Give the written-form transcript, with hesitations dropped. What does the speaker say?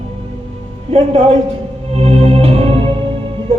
ಎಂಡ ಆಯ್ತು. ಈಗ.